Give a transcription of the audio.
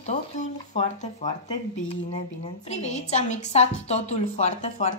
Totul foarte, foarte bine, bineînțeles. Priviți, am mixat totul foarte, foarte